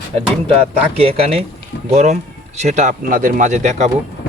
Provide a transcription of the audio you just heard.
ডিমটা তাকে এখানে গরম, সেটা আপনাদের মাঝে দেখাবো।